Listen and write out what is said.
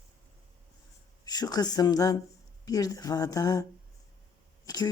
Şu kısımdan bir defa daha 2.